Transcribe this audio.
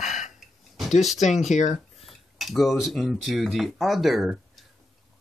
This thing here goes into the other.